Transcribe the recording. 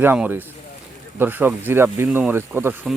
জিরা মরিচ। দর্শক, জিরা বিন্দু মরিচ কত সুন্দর।